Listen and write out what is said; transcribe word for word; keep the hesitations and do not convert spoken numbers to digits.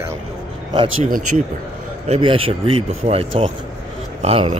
Gallon. That's even cheaper. Maybe I should read before I talk. I don't know.